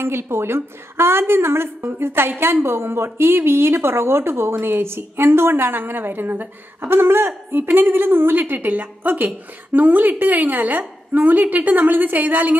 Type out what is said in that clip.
എങ്കിൽ പോലും ആദ്യം നമ്മൾ ഇത് തയ്ക്കാൻ പോകുമ്പോൾ ഈ വീല് പുറകോട്ട് പോകുന്ന ചേച്ചി എന്തുകൊണ്ടാണ് അങ്ങനെ വരുന്നത്? അപ്പൊ നമ്മൾ ഇപ്പം ഞാൻ ഇതിൽ നൂലിട്ടിട്ടില്ല. ഓക്കെ, നൂലിട്ട് കഴിഞ്ഞാൽ നൂലിട്ടിട്ട് നമ്മളിത് ചെയ്താൽ ഇങ്ങനെ